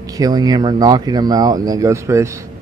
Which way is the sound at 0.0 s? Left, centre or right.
Centre.